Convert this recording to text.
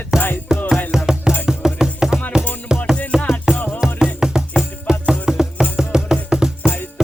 তাই তো আইলাম সাগরে। আমার মন বসে না শহরে, ইট পাথরের নগরে, তাই তো।